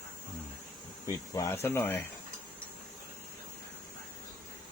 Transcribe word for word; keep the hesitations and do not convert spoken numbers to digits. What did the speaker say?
ปิดฝาซะหน่อย